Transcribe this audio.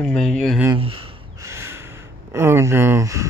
Make his. Oh no.